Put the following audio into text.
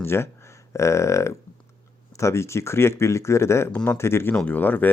Tabii ki Krieg birlikleri de bundan tedirgin oluyorlar ve